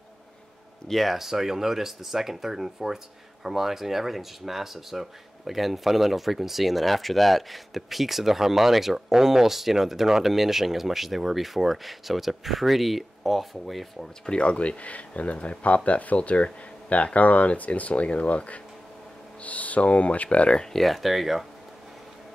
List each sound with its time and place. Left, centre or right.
0.8 s speech: centre
1.1 s speech: centre
14.4 s speech: left
20.6 s speech: centre